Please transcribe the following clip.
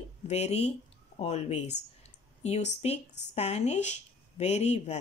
Very, always. You speak Spanish very well.